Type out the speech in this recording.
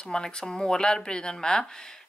Som man liksom målar brynen med.